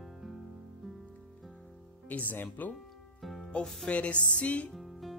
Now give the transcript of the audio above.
Exemplo: ofereci.